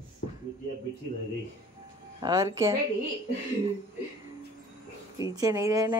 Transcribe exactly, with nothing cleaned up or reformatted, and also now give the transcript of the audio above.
बिटिया पीछे रह गई। और क्या, पीछे नहीं रहना।